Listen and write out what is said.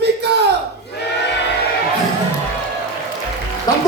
입니까?